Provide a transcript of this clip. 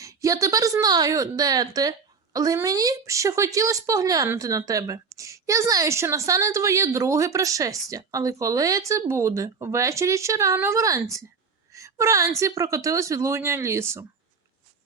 Я тепер знаю, де ти, але мені б ще хотілося поглянути на тебе. Я знаю, що настане твоє друге пришестя, але коли це буде, ввечері чи рано вранці? Вранці, прокотилось відлуння лісу.